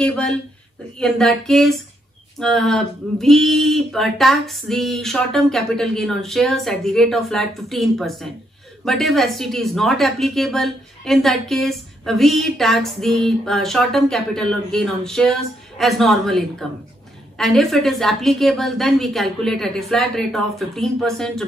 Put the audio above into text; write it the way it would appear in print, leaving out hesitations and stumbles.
In that case, we tax the short-term capital gain on shares at the rate of flat 15%. But if STT is not applicable, in that case, we tax the short-term capital gain on shares as normal income. And if it is applicable, then we calculate at a flat rate of 15%.